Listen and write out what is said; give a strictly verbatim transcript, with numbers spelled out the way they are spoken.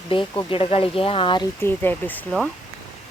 ಬೇಕು ಗಿಡಗಳಿಗೆ, ಆ ರೀತಿ ಇದೆ ಬಿಸಿಲು.